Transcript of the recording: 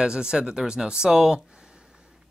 It said that there was no soul.